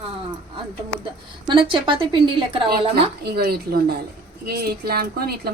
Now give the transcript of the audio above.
అంత ముద్ద మనకు చపాతీ పిండి లెక్క రావాలమ్మా. ఇగో ఇట్లా ఉండాలి. ఇక ఇట్లా అనుకొని ఇట్లా.